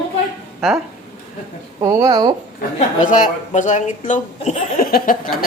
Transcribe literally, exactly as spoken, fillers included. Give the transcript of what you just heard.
Ha? Oo nga oh. Basa, basa ang itlog. Kami.